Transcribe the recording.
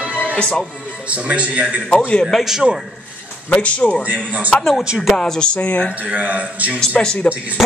It's over with. So make sure y'all get a Oh yeah, make sure. Make sure. I know what you guys are saying, After June especially the